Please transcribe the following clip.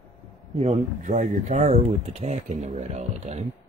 You don't drive your car with the tach in the red all the time.